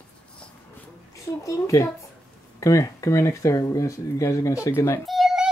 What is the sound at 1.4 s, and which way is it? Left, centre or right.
Speech, left.